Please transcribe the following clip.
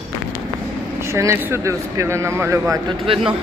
Ще не всюди успіли намалювати. Тут видно.